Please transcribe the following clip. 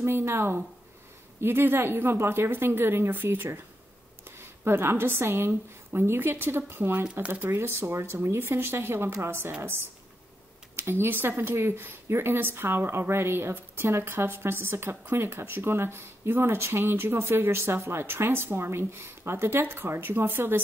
Me? No. You do that, you're going to block everything good in your future. But I'm just saying, when you get to the point of the Three of Swords, and when you finish that healing process, and you step into your inner power already of Ten of Cups, Princess of Cups, Queen of Cups, you're gonna change. You're gonna feel yourself like transforming, like the Death card. You're gonna feel this.